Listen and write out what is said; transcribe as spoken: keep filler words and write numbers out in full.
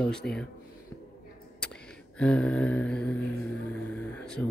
Close there. Uh, so.